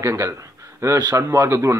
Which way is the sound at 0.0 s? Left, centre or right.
Right.